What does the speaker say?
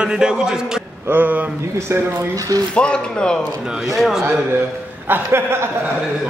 Today we just You can say that on YouTube. Fuck no. No, you can't. Out of there.